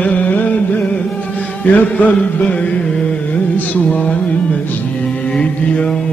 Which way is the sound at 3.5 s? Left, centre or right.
Left.